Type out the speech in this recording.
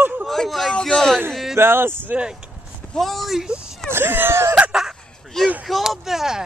Oh my god, dude. That was sick. Holy shit! You called that!